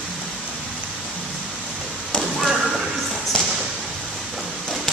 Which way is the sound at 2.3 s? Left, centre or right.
Centre.